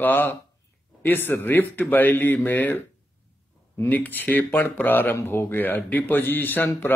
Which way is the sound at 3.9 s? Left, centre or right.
Left.